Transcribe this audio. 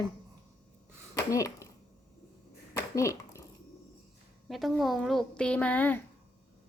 นี่ นี่ ไม่ต้องงงลูกตีมา